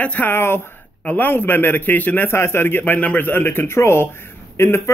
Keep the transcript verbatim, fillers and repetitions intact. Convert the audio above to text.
That's how, along with my medication, that's how I started to get my numbers under control. In the